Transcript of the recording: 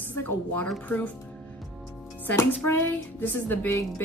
This is like a waterproof setting spray. This is the big,